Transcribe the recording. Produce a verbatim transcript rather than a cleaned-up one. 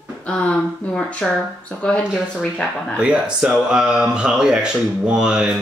Um, we weren't sure. So go ahead and give us a recap on that. But yeah, so um, Holly actually won.